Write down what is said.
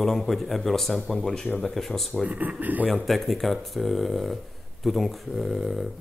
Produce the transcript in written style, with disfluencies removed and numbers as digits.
Hogy ebből a szempontból is érdekes az, hogy olyan technikát tudunk.